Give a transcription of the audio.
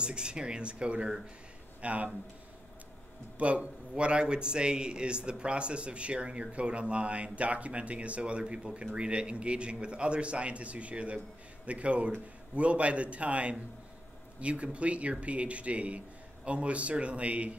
Experienced coder. But what I would say is the process of sharing your code online, documenting it so other people can read it, engaging with other scientists who share the code, will, by the time you complete your PhD, almost certainly